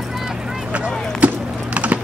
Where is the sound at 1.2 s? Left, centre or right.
Right.